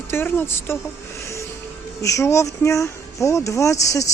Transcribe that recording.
14 жовтня по 20.